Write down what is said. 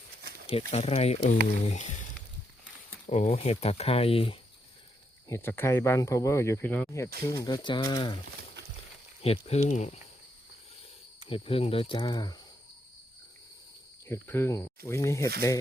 เห็ดอะไรเอ่ย โอ้เห็ดตะไคร้ เห็ดตะไคร้บ้านพาวเวอร์อยู่พี่น้อง เห็ดพึ่งเด้อจ้า เห็ดพึ่ง เห็ดพึ่งเด้อจ้า เห็ดพึ่งอุ้ยนี่เห็ดแดง